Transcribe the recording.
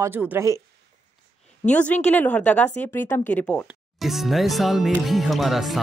मौजूद रहे। News wing के लिए लोहरदगा से प्रीतम की रिपोर्ट। इस नए साल में भी हमारा।